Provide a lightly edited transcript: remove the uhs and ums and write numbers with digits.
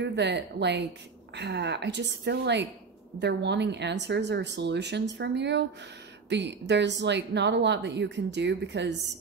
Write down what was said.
That like, I just feel like they're wanting answers or solutions from you, but there's like not a lot that you can do because